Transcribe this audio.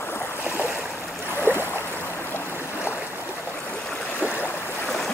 (no speech)